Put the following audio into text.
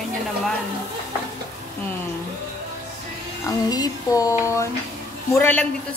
Nyo naman. Ang hipon. Mura lang dito.